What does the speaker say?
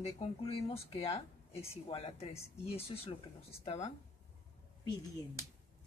Concluimos que A es igual a 3 y eso es lo que nos estaban pidiendo.